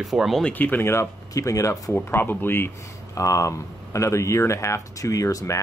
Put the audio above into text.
Before, I'm only keeping it up for probably another year and a half to 2 years max.